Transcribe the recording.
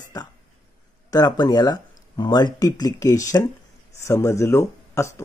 तर आपण याला मल्टिप्लिकेशन समजलो असतो.